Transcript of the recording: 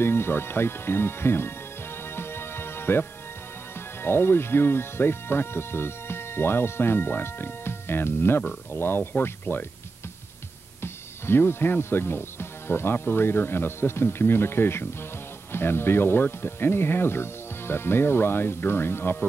Are tight and pinned. Fifth, always use safe practices while sandblasting and never allow horseplay. Use hand signals for operator and assistant communication and be alert to any hazards that may arise during operation.